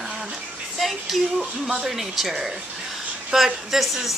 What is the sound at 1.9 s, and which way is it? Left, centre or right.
Speech, centre.